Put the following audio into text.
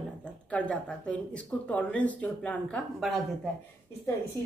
कर जाता है। तो इसको टॉलरेंस जो है प्लांट का बढ़ा देता है। इस तरह इसी।